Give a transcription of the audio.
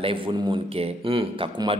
Live mun kɛ ka kuma.